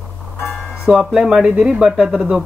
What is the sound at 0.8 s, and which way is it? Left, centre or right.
Speech, centre.